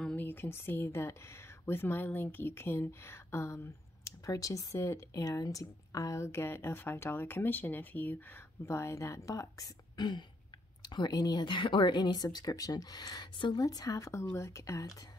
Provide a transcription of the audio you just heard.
You can see that with my link you can purchase it, and I'll get a $5 commission if you buy that box or any other or any subscription. So let's have a look at